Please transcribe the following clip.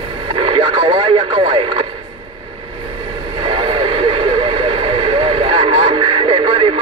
Yakawai, Yakawai.